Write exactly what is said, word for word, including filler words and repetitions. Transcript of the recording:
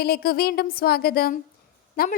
ലേക്ക് വീണ്ടും സ്വാഗതം. നമ്മൾ.